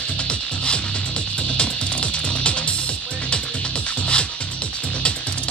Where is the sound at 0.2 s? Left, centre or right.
Left.